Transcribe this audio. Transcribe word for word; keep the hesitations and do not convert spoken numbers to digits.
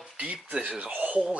Deep this is. Holy.